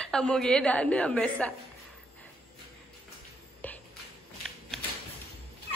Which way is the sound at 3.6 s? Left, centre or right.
Centre.